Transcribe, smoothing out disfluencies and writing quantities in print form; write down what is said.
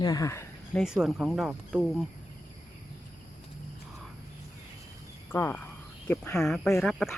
เนี่ยค่ะ ในส่วนของดอกตูม ก็เก็บหาไปรับประทาน